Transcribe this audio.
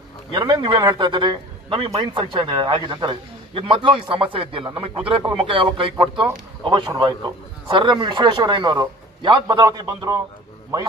ಎರಡನೇ ನೀವೇನು ಹೇಳ್ತಾ ಇದ್ದೀರಿ, ನಮಗೆ ಮೈನ್ ಸ್ಯಾಂಕ್ಷನ್ ಆಗಿದೆ ಅಂತ ಹೇಳಿ. ಇದು ಮೊದಲು ಈ ಸಮಸ್ಯೆ ಇದ್ದಿಲ್ಲ. ನಮಗೆ ಕುದುರೆ ಮುಖ ಯಾವಾಗ ಕೈ ಕೊಡ್ತು ಅವಾಗ ಶುರುವಾಯಿತು. ಸರ್ ಎಂ ವಿಶ್ವೇಶ್ವರಯ್ಯನವರು ಯಾಕೆ ಭದ್ರಾವತಿ ಬಂದ್ರು?